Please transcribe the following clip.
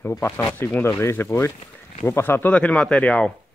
Eu vou passar uma segunda vez depois. Vou passar todo aquele material.